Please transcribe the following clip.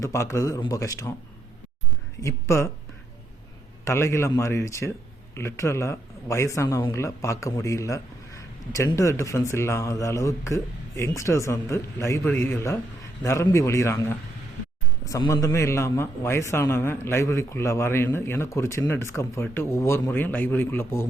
பார்க்குறது ரொம்ப கஷ்டம். இப்போ தலைகீழாக மாறிடுச்சு. லிட்ரலாக வயசானவங்கள பார்க்க முடியல. ஜெண்டர் டிஃப்ரென்ஸ் இல்லாத அளவுக்கு யங்ஸ்டர்ஸ் வந்து லைப்ரரியில் நிரம்பி வழிகிறாங்க. சம்மந்தமே இல்லாமல் வயசானவன் லைப்ரரிக்குள்ளே வரேன்னு எனக்கு ஒரு சின்ன டிஸ்கம்ஃபர்ட்டு ஒவ்வொரு முறையும் லைப்ரரிக்குள்ளே போகும்.